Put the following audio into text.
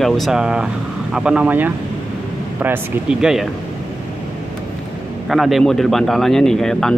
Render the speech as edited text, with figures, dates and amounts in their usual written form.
Nggak usah apa namanya, press segitiga ya. Kan ada yang model bantalannya nih kayak.